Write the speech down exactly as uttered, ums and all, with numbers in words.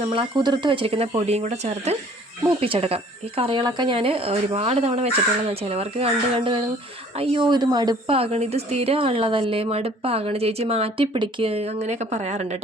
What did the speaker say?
നമ്മൾ ആ കുതിർത്ത് വെച്ചിരിക്കുന്ന പൊടിയും കൂടെ ചേർത്ത് മൂപ്പിച്ചെടുക്കാം. ഈ കറികളൊക്കെ ഞാൻ ഒരുപാട് തവണ വെച്ചിട്ടുള്ളതാണ്. ചിലവർക്ക് കണ്ട് കണ്ട് കണ്ട് അയ്യോ ഇത് മടുപ്പാകണം, ഇത് സ്ഥിരമുള്ളതല്ലേ, മടുപ്പാകണം ചേച്ചി മാറ്റി പിടിക്കുക അങ്ങനെയൊക്കെ പറയാറുണ്ട് കേട്ടോ.